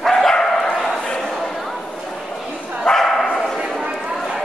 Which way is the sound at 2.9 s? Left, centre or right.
Centre.